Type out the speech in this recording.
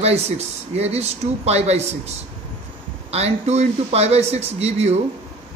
By 6. Here is 2 pi by 6, and 2 into pi by 6 give you.